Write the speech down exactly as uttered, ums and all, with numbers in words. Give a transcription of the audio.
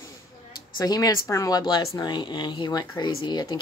So he made a sperm web last night and he went crazy. I think